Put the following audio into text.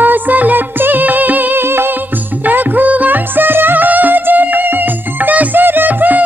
കോസലത്തെ രഘുവംശരാജൻ Dasharatha.